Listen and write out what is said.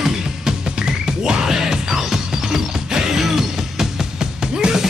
What is out? Hey you.